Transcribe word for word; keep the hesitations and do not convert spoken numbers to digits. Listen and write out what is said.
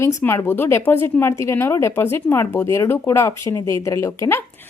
ಮಾಡ್ಬೋದು, ಡೆಪಾಸಿಟ್ ಮಾಡ್ತೀವಿ ಅನ್ನೋರು ಡೆಪಾಸಿಟ್ ಮಾಡ್ಬೋದು. ಎರಡೂ ಕೂಡ ಆಪ್ಷನ್ ಇದೆ ಇದರಲ್ಲಿ, ಓಕೆನಾ?